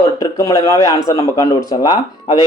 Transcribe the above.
ஒரு ட்ரிக்கு மூலமாகவே ஆன்சர் நம்ம கண்டுபிடிச்சிடலாம். அதை.